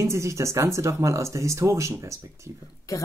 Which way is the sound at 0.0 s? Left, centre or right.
Right.